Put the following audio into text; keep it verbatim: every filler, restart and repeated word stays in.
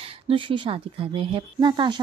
दूसरी शादी कर रहे हैं। नताशा।